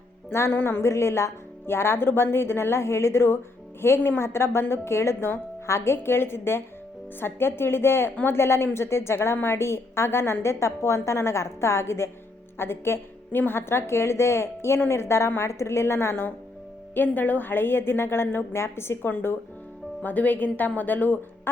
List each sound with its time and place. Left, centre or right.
0.3 s a woman's voice: left
16.9 s a woman's voice: left